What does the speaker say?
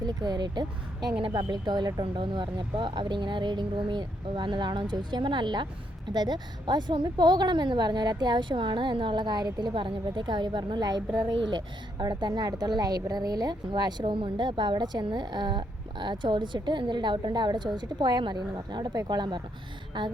കയറിയിട്ട് എങ്ങനെ public toilet ഉണ്ടോ എന്ന് പറഞ്ഞപ്പോൾ അവരിങ്ങനെ റീഡിങ് റൂമിൽ വന്നതാണോ എന്ന് ചോദിച്ചു. ഞാൻ പറഞ്ഞു അല്ല, അതായത് വാഷ്റൂമിൽ പോകണമെന്ന് പറഞ്ഞു, ഒരു അത്യാവശ്യമാണ് എന്നുള്ള കാര്യത്തിൽ പറഞ്ഞപ്പോഴത്തേക്ക് അവർ പറഞ്ഞു ലൈബ്രറിയിൽ, അവിടെ തന്നെ അടുത്തുള്ള ലൈബ്രറിയിൽ വാഷ്റൂമുണ്ട്, അപ്പോൾ അവിടെ ചെന്ന് ചോദിച്ചിട്ട് എന്തെങ്കിലും ഡൗട്ടുണ്ടെങ്കിൽ അവിടെ ചോദിച്ചിട്ട് പോയാൽ മതി എന്ന് പറഞ്ഞു. അവിടെ പോയിക്കോളാൻ പറഞ്ഞു.